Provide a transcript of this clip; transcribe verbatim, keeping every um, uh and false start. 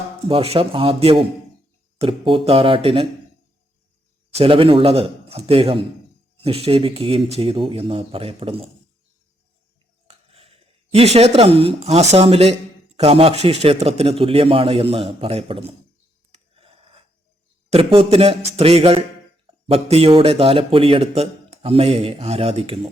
വർഷം ആദ്യവും തൃപ്പൂത്താറാട്ടിന് ചെലവിനുള്ളത് അദ്ദേഹം നിക്ഷേപിക്കുകയും ചെയ്തു എന്ന് പറയപ്പെടുന്നു. ഈ ക്ഷേത്രം ആസാമിലെ കാമാക്ഷി ക്ഷേത്രത്തിന് തുല്യമാണ് എന്ന് പറയപ്പെടുന്നു. തൃപ്പൂത്തിന് സ്ത്രീകൾ ഭക്തിയോടെ താലപ്പൊലിയെടുത്ത് അമ്മയെ ആരാധിക്കുന്നു.